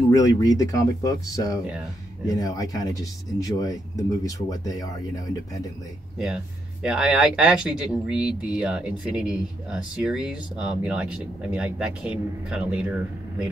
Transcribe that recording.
Really read the comic books, so you know, I kind of just enjoy the movies for what they are, you know, independently. Yeah. I actually didn't read the Infinity series. You know, actually, I mean, that came kind of later.